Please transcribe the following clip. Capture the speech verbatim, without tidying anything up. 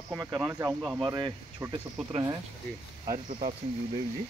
आपको मैं कराना चाहूँगा, हमारे छोटे से पुत्र हैं आर्य प्रताप सिंह जूदेव जी।